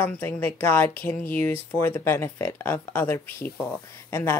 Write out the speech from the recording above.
Something that God can use for the benefit of other people, and that.